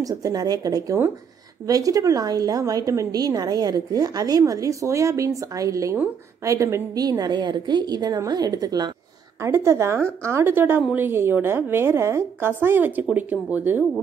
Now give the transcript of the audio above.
சத்து நிறைய கிடைக்கும். வெஜிடபிள் ஆயிலில் வைட்டமின் டி நிறைய இருக்குது. அதே மாதிரி சோயாபீன்ஸ் ஆயில்லையும் வைட்டமின் டி நிறைய இருக்குது. இதை நம்ம எடுத்துக்கலாம். அடுத்ததாக ஆடுதொடா மூலிகையோட வேற கஷாயம் வச்சு குடிக்கும்போது.